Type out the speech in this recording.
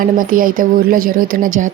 భానుమతి అయితే ఊర్లో జరుగుతున్న జాతర.